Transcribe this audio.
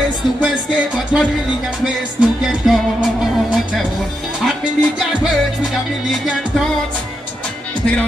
Ways to escape, but 1 million ways to get caught. A million words with a million thoughts. Take it.